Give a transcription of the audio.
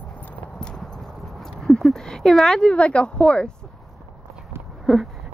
He reminds me of like a horse.